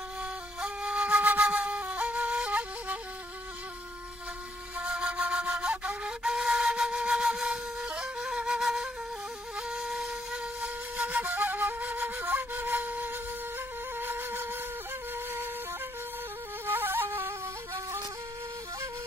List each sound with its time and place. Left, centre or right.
0.2 s flute: centre
4.7 s flute: centre
13.9 s wind instrument: right
15.1 s flute: right
16.6 s music: right